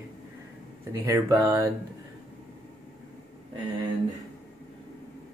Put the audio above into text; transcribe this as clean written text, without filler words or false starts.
Kani hairband and.